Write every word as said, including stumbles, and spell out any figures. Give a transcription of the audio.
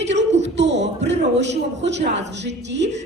Руку, хто прирощував хоч раз в житті.